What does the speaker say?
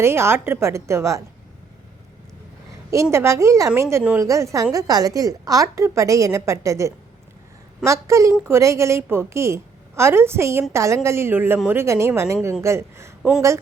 ஆற்றுப்படுத்துவார். இந்த வகையில் அமைந்த நூல்கள் சங்க காலத்தில் ஆற்றுப்படை எனப்பட்டது. மக்களின் குறைகளை போக்கி அருள் செய்யும் தலங்களில் உள்ள முருகனை வணங்குங்கள். உங்கள்.